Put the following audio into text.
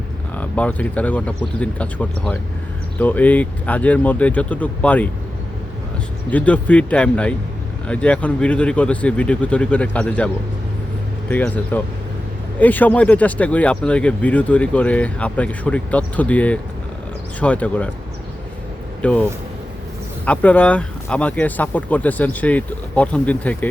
12 থেকে 13 ঘন্টা প্রতিদিন কাজ করতে হয়। তো এই কাজের মধ্যে যতটুকু পারি, যদিও ফ্রি টাইম নাই, যে এখন ভিডিও তৈরি করতেছি, ভিডিও তৈরি করে কাজে যাব, ঠিক আছে। তো এই সময়টা চেষ্টা করি আপনাদেরকে ভিডিও তৈরি করে আপনাকে সঠিক তথ্য দিয়ে সহায়তা করার। তো আপনারা আমাকে সাপোর্ট করতেছেন সেই প্রথম দিন থেকে।